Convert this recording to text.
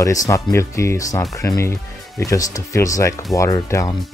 But it's not milky, it's not creamy, it just feels like watered down.